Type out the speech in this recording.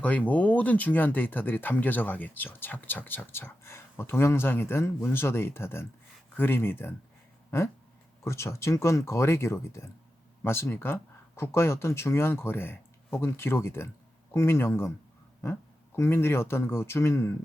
거의 모든 중요한 데이터들이 담겨져 가겠죠. 착착착착. 뭐 동영상이든 문서 데이터든 그림이든, 에? 그렇죠. 증권 거래 기록이든, 맞습니까? 국가의 어떤 중요한 거래 혹은 기록이든, 국민연금, 에? 국민들이 어떤 그 주민